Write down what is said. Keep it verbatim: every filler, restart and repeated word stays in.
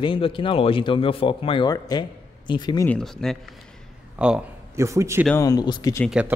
Vendo aqui na loja. Então, o meu foco maior é em femininos, né? Ó, eu fui tirando os que tinha aqui atrás.